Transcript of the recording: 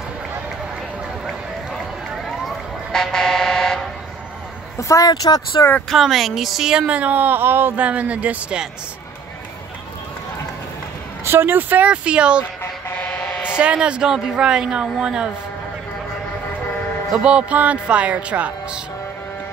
The fire trucks are coming. You see them and all of them in the distance. So New Fairfield, Santa's going to be riding on one of the Ball Pond fire trucks.